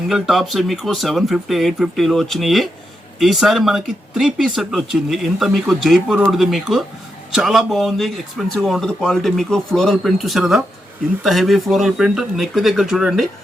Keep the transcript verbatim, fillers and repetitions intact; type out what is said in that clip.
Single tops మీకు seven fifty eight ఫిఫ్టీలో వచ్చినాయి. ఈసారి మనకి three piece set వచ్చింది. ఇంత మీకు జైపూర్ రోడ్ది మీకు చాలా బాగుంది, ఎక్స్పెన్సివ్గా ఉంటుంది క్వాలిటీ. మీకు ఫ్లోరల్ ప్రింట్ చూసారు కదా, ఇంత heavy floral print. Neck దగ్గర చూడండి.